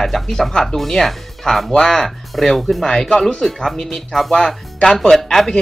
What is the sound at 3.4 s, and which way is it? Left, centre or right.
Speech, centre.